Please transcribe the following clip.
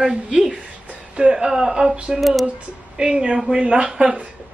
Gift. Det är absolut ingen skillnad.